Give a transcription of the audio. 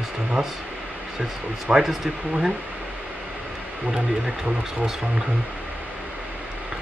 Wisst ihr was? Ich setze ein zweites Depot hin, wo dann die Elektroloks rausfahren können.